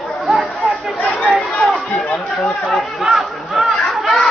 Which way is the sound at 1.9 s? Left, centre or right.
Left.